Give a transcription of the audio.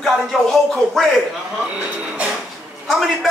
Got in your whole career? How many